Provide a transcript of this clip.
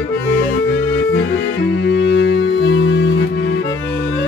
(no speech)